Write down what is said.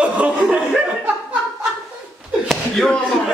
You're